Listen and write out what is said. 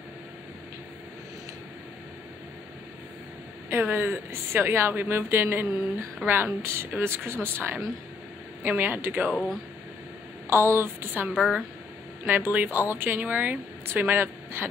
It was, so yeah, we moved in around, it was Christmas time, and we had to go all of December, and I believe all of January, so we might have had